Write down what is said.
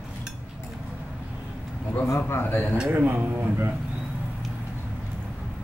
Monggo, Pak. Sadayana. Mau enggak.